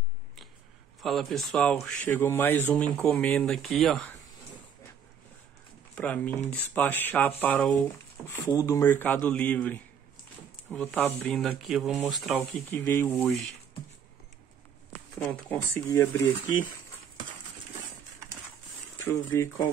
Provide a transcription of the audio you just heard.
Fala pessoal, chegou mais uma encomenda aqui, ó, pra mim despachar para o full do Mercado Livre. Vou estar abrindo aqui, eu vou mostrar o que que veio hoje. Pronto, consegui abrir aqui. Deixa eu ver qual.